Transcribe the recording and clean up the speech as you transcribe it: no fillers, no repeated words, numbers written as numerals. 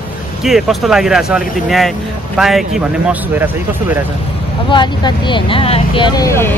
के कस्तो लागिरहेछ? अलिकति न्याय पाए कि भन्ने महसुस भइरहेछ कि कस्तो भइरहेछ? अब अलिकति होइन, के अरे।